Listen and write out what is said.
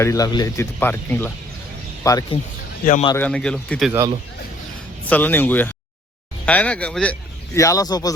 गाडी लागली आहे तिथे पार्किंगला. पार्किंग या मार्गाने गेलो, तिथे झालो. चला निघूया. आहे ना का? म्हणजे याला सोपं.